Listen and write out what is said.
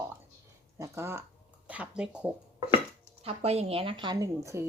แล้วก็ทับด้วยครก ทับไว้อย่างเงี้ยนะคะ1 คืน